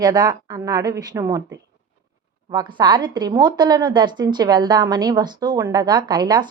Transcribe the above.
కదా అన్నాడు విష్ణుమూర్తి. ఒకసారి త్రిమూర్తులను దర్శించి వెళ్దామని వస్తూ ఉండగా కైలాస.